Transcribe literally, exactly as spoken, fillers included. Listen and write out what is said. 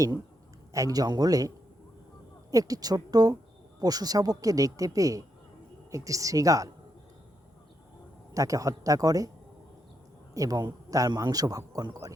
এক জঙ্গলে একটি ছোট্ট পশু শাবককে দেখতে পেয়ে একটি শৃগাল তাকে হত্যা করে এবং তার মাংস ভক্ষণ করে।